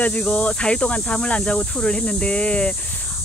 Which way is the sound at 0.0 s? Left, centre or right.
Left.